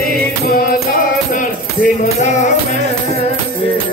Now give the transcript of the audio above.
माला नाल।